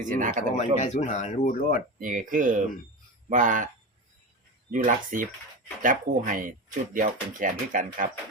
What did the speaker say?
สินะครับท่านผู้ชม มันใจ05รูดรอด นี่ก็คือว่าอยู่หลักสิบจับคู่ให้ชุดเดียวเป็นแขนคือกันครับ